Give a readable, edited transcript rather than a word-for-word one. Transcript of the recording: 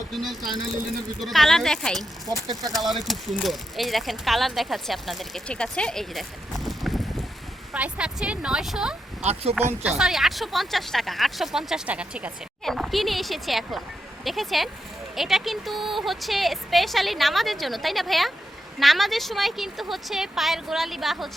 Original China লিলেনের ভিতরে থাকবে। Colour দেখাই। প্রত্যেকটা কালারে খুব সুন্দর। এই যে দেখেন, কালার দেখাচ্ছে আপনাদেরকে, ঠিক আছে? এই যে দেখেন, প্রাইস থাকছে 900 850। সরি, 850 টাকা, 850 টাকা, ঠিক আছে। দেখেন, কি নিয়ে এসেছে এখন দেখেছেন? এটা কিন্তু হচ্ছে স্পেশালি নামাজের জন্য, তাই না ভাইয়া? নামাজের সময় কিন্তু হচ্ছে পায়ের গোড়ালি বা হচ্ছে।